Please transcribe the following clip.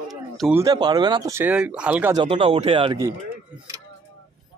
তুলতে পারবে না তো, সে হালকা যতটা ওঠে আর কি।